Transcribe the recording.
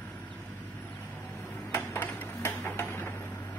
(no speech)